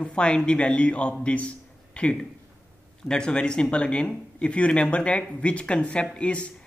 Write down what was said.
To find the value of this theta. That's a very simple again. If you remember that which concept is